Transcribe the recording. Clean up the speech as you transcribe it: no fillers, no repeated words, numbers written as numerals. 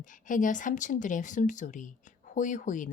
해녀 삼촌들의 숨소리, 호이호이는.